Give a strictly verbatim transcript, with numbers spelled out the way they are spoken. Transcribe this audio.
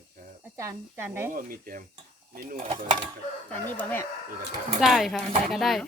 ครับ อาจารย์อาจารย์ได้ โอ้มีแต่เมนูอร่อยนะครับ อาจารย์นี่บ่แม่ นี่นะครับ ได้ค่ะอันใดก็ได้